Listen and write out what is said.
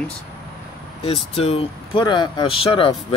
Is to put a shut-off.